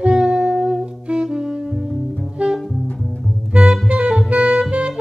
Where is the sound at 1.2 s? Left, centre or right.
Centre.